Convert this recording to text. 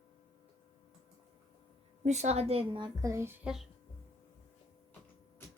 Müsaade edin arkadaşlar.